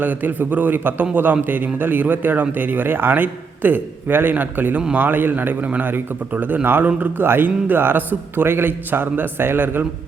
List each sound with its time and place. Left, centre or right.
0.0 s a man's voice: right